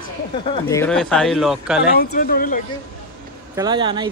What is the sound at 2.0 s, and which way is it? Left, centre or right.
Speech, left.